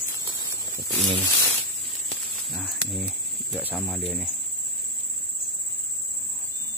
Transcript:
Seperti ini nih. Nah, ini juga sama dia nih.